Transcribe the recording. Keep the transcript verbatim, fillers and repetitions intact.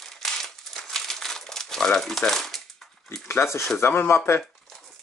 Weil das ist ja die klassische Sammelmappe.